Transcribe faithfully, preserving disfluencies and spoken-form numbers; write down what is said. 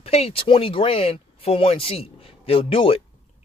Pay twenty grand for one seat. They'll do it.